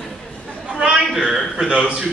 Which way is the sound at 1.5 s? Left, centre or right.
Right.